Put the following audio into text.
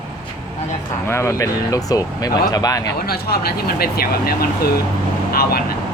น่าจะ ถึงว่ามันเป็นลูกสูบไม่เหมือนชาวบ้านไง แต่ว่าเราชอบนะที่มันเป็นเสียงแบบเนี้ยมันคือ R1 อะ